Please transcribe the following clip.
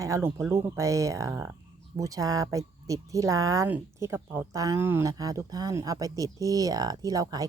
เอาหลวงพ่อลุงไป บูชาไปติดที่ร้านที่กระเป๋าตังค์นะคะ ทุกท่านเอาไปติดที่เราขาย